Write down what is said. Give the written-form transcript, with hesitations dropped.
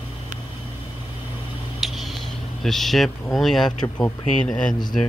The ship only after propane ends.